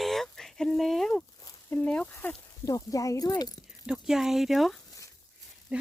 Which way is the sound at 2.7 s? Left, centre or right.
Left.